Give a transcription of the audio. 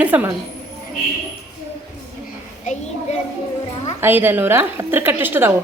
ಸಮಾನ. 500. 500 ಹತ್ತರ ಕಟ್ಟೆಷ್ಟದಾವು?